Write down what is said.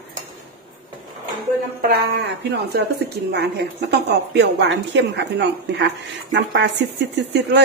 ตามด้วยน้ำปลา พี่น้องเจอก็สิกินหวานแท้ มันต้องออกเปรี้ยวหวานเค็มค่ะพี่น้อง นี่ค่ะ น้ำปลาซิดๆๆๆ เล